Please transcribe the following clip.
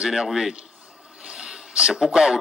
Énerver. C'est pourquoi.